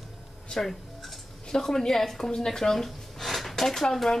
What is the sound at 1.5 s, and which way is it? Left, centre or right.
Speech, centre.